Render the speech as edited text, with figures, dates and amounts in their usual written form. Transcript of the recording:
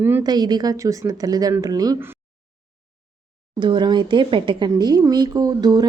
ఇంత ఇదిగా చూసిన తల్లిదండ్రుల్ని దూరం అయితే పెట్టకండి. మీకు దూరం.